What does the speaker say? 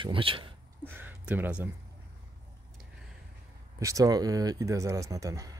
Się umyć. Tym razem. Wiesz co, idę zaraz na ten.